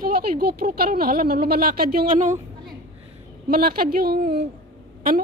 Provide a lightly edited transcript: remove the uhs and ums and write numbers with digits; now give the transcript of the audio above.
Gawa ko yung GoPro karon na hala na lumalakad yung ano. Malakad yung ano.